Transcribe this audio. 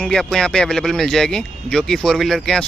भी आपको यहाँ पे अवेलेबल मिल जाएगी, जो कि फोर व्हीलर के यहाँ।